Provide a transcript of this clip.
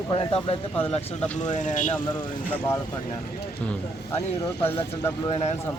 కొనేటప్పుడు అయితే 10 లక్షల డబ్బులు పోయినాయని అందరూ ఇంట్లో బాధపడినారు. కానీ ఈరోజు 10 లక్షల డబ్బులు పోయినాయని.